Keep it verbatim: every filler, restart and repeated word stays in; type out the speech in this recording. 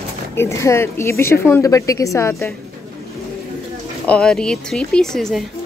इधर ये भी शिफॉन दुपट्टे के साथ है और ये थ्री पीसेस हैं।